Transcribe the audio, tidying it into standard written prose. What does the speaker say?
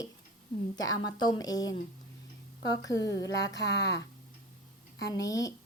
จะเอามาต้มเอง ก็คือราคา อันนี้